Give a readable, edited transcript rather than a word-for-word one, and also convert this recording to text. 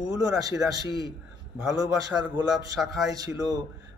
রাশি রাশি, ভালোবাসার গোলাপ শাখায় ছিল।